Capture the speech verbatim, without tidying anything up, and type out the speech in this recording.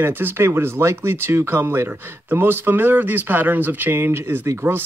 Anticipate what is likely to come later. The most familiar of these patterns of change is the growth.